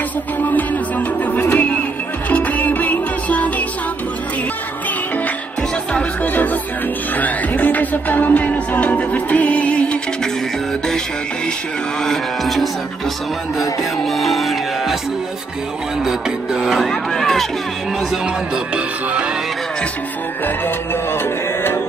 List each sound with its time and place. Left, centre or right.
0.5 s music: left
6.2 s music: left
12.0 s a sound: centre
13.6 s music: centre
16.0 s music: centre
20.4 s music: left